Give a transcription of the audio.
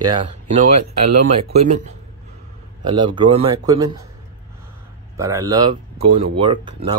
Yeah, you know what? I love my equipment. I love growing my equipment. But I love going to work, not